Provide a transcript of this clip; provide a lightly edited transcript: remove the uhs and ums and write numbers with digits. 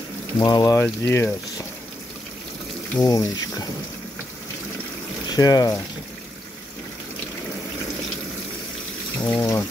Молодец. Умничка. Сейчас. Вот.